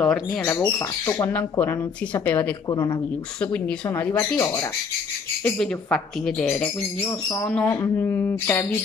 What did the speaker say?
L'ordine l'avevo fatto quando ancora non si sapeva del coronavirus, quindi sono arrivati ora e ve li ho fatti vedere. Quindi io sono, tra